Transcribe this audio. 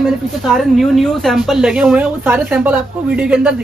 मेरे पीछे सारे new new sample लगे हुए हैं, वो सारे सैंपल आपको वीडियो के अंदर।